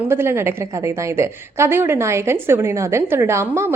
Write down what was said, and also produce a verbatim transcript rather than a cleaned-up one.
ஒன்பதுல நடக்கிற கதை தான் இது. கதையோட நாயகன் சிவனிநாதன் தன்னோட அம்மா.